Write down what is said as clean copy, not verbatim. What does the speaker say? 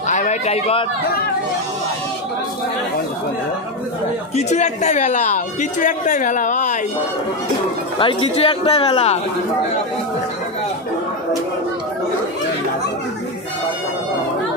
আয় ভাই ট্রাই কর। কিছু একটাই ভেলা, কিছু একটাই ভেলা ভাই, ভাই কিছু একটাই ভেলা।